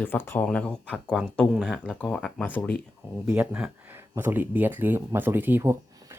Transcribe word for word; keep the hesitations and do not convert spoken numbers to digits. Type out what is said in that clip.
คือฟักทองแล้วก็ผักกวางตุ้งนะฮะแล้วก็มาซูริของเบียสนะฮะมาซูริเบียสหรือมาซูริที่พวก